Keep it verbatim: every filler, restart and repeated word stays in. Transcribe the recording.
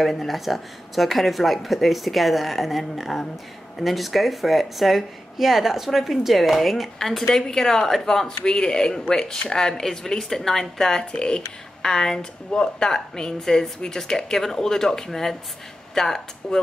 In the letter. So I kind of like put those together and then um, and then just go for it. So yeah, that's what I've been doing. And today we get our advanced reading, which um, is released at nine thirty. And what that means is we just get given all the documents that will